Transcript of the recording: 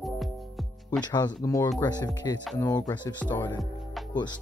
which has the more aggressive kit and the more aggressive styling, but